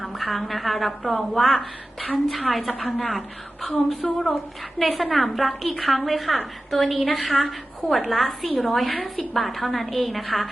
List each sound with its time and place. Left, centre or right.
0.0 s a woman's voice: centre
4.0 s speech: centre
4.8 s a woman's voice: centre